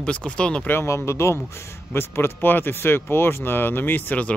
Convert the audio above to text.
Безкоштовно прямо вам додому, без передплати, все як положено, на місці розрахунку.